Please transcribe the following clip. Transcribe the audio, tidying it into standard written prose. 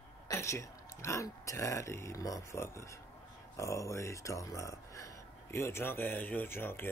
Actually, I'm tired of these motherfuckers always talking about, you're a drunk ass, you're a drunk ass.